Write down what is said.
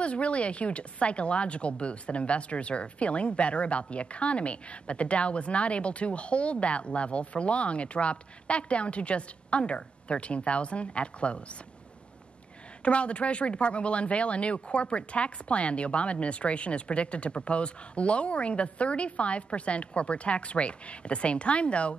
Was really a huge psychological boost that investors are feeling better about the economy. But the Dow was not able to hold that level for long. It dropped back down to just under 13,000 at close. Tomorrow, the Treasury Department will unveil a new corporate tax plan. The Obama administration is predicted to propose lowering the 35% corporate tax rate. At the same time, though,